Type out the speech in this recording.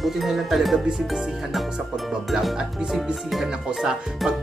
Buti na lang talaga busy-busyhan ako sa pagbablog at busy-busyhan ako sa pag